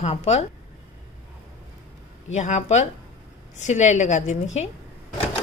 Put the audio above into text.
यहाँ पर सिलाई लगा देनी है।